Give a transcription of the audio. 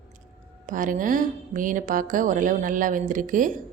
பாருங்கள், மீன் பார்க்க ஓரளவு நல்லா வெந்திருக்கு.